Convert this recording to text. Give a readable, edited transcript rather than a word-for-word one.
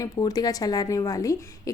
పూర్తిగా చల్లారనివ్వాలి.